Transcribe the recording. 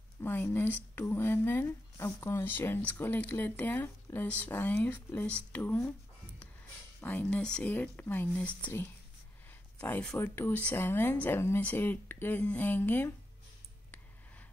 Minus 2 mn। अब constants को लिख लेते हैं, plus 5 plus 2 minus 8 minus 3, 5 4 2 7, 7 में से 8 जाएंगे।